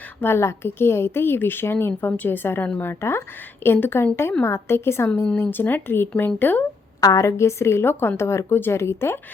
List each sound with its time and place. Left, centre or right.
0.2 s a woman's voice: left
7.0 s a woman's voice: left